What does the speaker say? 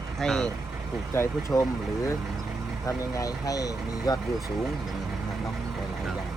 ให้ถูกใจผู้ชมหรือ ทำยังไงให้มียอดวิวสูงอย่างนี้นะครับเนาะหลายๆอย่าง